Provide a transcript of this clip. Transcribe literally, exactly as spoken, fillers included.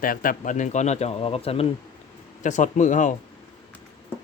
แตกแตบอันหนึ่งก่อนเนาะจะเอาออกกับฉันมัน จะสดมือเฮา